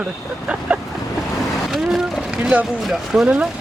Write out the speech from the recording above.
ഇല്ല, പോവില്ല. പോലല്ല.